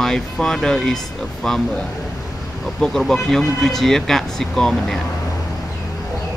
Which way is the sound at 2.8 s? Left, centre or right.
Centre.